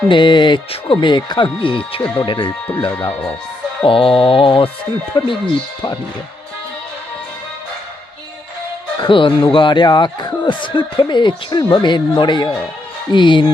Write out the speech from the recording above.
내 죽음의 강위에 저 노래를 불러다오. 오 슬픔의 이 밤이여. 그 누가랴 그 슬픔의 젊음의 노래여. 이.